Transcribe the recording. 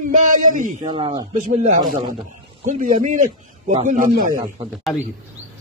مما يلي. بسم الله الرحمن الرحيم. كل بيمينك وكل مما يلي. عليه.